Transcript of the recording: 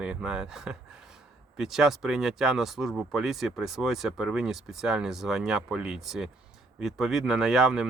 Знаєте. Під час прийняття на службу поліції присвоюються первинні спеціальні звання поліції. Відповідно наявним.